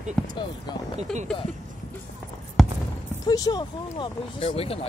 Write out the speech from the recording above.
Toes gone. Pretty sure, hold on, but just Here, we can like.